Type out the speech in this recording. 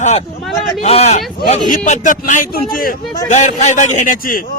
आहात. तुम्हाला आम्ही request हा, मग ही पद्धत नाही तुमची गैरफायदा घेण्याची.